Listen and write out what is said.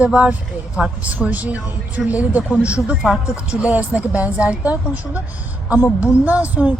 Var. Farklı psikoloji türleri de konuşuldu. Farklı türler arasındaki benzerlikler konuşuldu. Ama bundan sonraki